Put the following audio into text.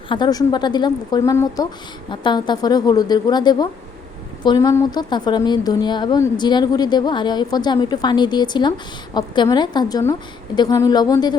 আদা রসুন বাটা দিলাম পরিমাণ মতো, তারপরে হলুদের গুঁড়া দেবো পরিমাণ মতো, তারপরে আমি ধনিয়া এবং জিরার গুঁড়ি দেবো। আর এই পর্যায়ে আমি একটু পানি দিয়েছিলাম অফ ক্যামেরায়, তার জন্য দেখুন আমি লবণ দিয়ে দেবো।